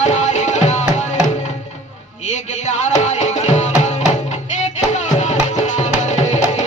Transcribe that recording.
एक गडावर, एक त्यारा एक गडावर, एक.